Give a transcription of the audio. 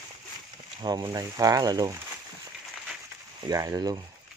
Hôm bên đây phá lại luôn, gài lại luôn.